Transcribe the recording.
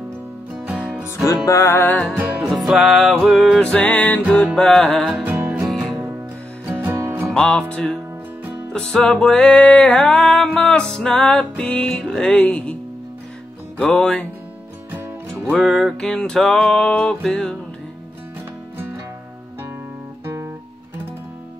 It's goodbye to the flowers and goodbye to you. I'm off to the subway, I must not be late. I'm going to work in tall buildings.